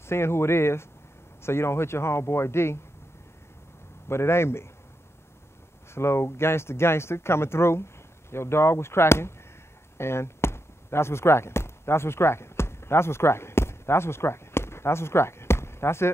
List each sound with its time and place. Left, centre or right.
0.0 s speech: left
4.1 s speech: left
5.9 s speech: left
9.9 s chop: left